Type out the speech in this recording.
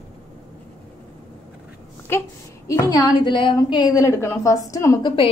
Okay, ഇനി ഞാനിതിൽ നമുക്ക് ഏതിലെടുക്കണം? ഫസ്റ്റ് നമുക്ക്.